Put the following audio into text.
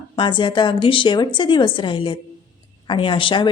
माझे आता अगदी शेवटचे दिवस राहिलेत आणि अशा.